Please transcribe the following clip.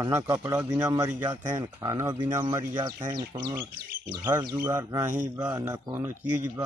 ना कपड़ा बिना मर जात हैं, खाना बिना मर जात हैं, कोनो घर दुआर नहीं बा, न कोनो चीज बा।